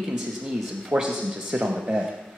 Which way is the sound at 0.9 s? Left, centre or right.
Right.